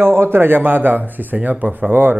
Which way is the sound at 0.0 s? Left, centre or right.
Right.